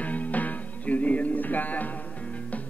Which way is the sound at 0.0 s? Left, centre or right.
Left.